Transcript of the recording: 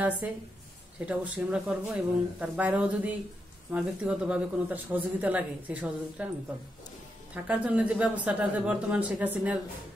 আছে সেটা অবশ্যই আমরা করব এবং তার বাইরেও যদি আমার ব্যক্তিগতভাবে কোনো তার সহযোগিতা লাগে সেই সহযোগিতা আমি করব। থাকার জন্য যে ব্যবস্থাটা যে বর্তমান শেখ হাসিনার।